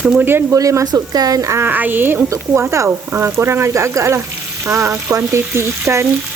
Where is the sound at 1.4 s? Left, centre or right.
Right.